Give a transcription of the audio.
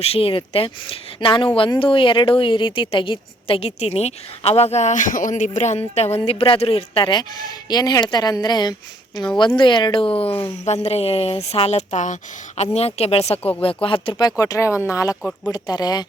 ಖುಷಿ ಇರುತ್ತೆ. ನಾನು ಒಂದು ಎರಡು ಈ ರೀತಿ ತೆಗಿತೀನಿ. ಆವಾಗ ಒಂದಿಬ್ಬರಾದರೂ ಇರ್ತಾರೆ. ಏನು ಹೇಳ್ತಾರಂದರೆ, ಒಂದು ಎರಡು ಬಂದರೆ ಸಾಲತ್ತಾ, ಅದನ್ಯಾಕೆ ಬೆಳ್ಸೋಕೆ ಹೋಗಬೇಕು, 10 ರೂಪಾಯಿ ಕೊಟ್ಟರೆ ಒಂದು ನಾಲ್ಕು ಕೊಟ್ಬಿಡ್ತಾರೆ.